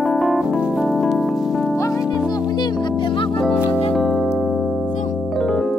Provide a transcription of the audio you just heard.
Wang hai de so, huni, ape ma hon mo te. So.